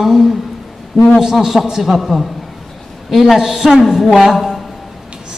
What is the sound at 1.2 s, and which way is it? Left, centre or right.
A man's voice, centre.